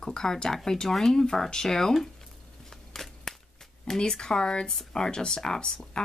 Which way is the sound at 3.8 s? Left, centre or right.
Centre.